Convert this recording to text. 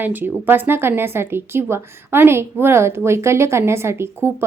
उपासना करण्यासाठी किंवा अनेक व्रत वैकल्य करण्यासाठी खूप.